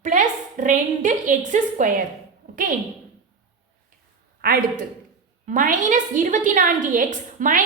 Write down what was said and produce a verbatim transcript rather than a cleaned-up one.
Plus ரெண்டு X square. Okay, அடுத்து minus இருபத்தி நான்கு எக்ஸ்.